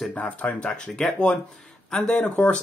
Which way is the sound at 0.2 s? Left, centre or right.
Left.